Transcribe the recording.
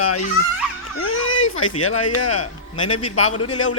เฮ้ยไฟสีอะไรอ่ะไหนไหนบิดบาร์มาดูดิเร็ว